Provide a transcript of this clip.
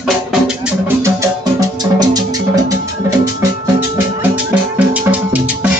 (no speech)